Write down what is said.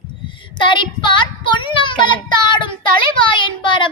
தரிப்பார் பொன்னம்பலத்தாடும் தலைவா என்பார்.